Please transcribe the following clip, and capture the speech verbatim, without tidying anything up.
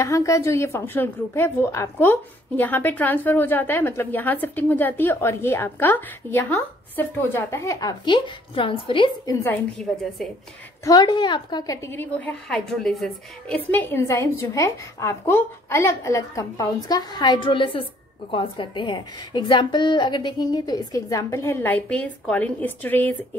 यहाँ का जो ये फंक्शनल ग्रुप है वो आपको यहाँ पे ट्रांसफर हो जाता है, मतलब यहाँ शिफ्टिंग हो जाती है और ये आपका यहाँ शिफ्ट हो जाता है आपके ट्रांसफरेज एंजाइम की वजह से। थर्ड है आपका कैटेगरी, वो है हाइड्रोलिसिस। इसमें एंजाइम्स जो है आपको अलग अलग कंपाउंड्स का हाइड्रोलिसिस कॉज करते हैं। एग्जाम्पल अगर देखेंगे तो इसके एग्जाम्पल है लाइपेज, कॉलिन एस्टरेज।